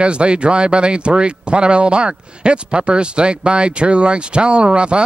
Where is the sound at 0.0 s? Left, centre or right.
Right.